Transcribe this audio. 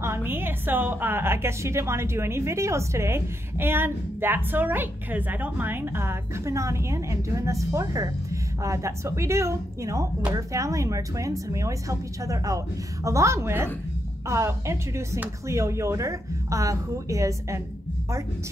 On me, so I guess she didn't want to do any videos today, and that's all right, because I don't mind coming on in and doing this for her. That's what we do, you know, we're family and we're twins, and we always help each other out. Along with introducing Cleo Yoder, who is an